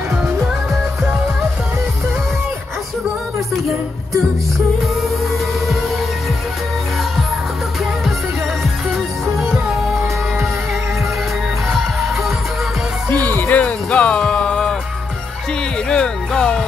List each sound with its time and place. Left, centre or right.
9.4 s music: centre
13.1 s music: left; by 14.8 s centre
15.9 s music: centre